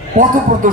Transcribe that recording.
পথপ্রদর্শক।